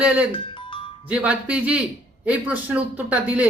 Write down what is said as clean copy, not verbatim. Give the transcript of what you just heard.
এলেন যে বাজপেয়ীজি, এই প্রশ্নের উত্তরটা দিলে।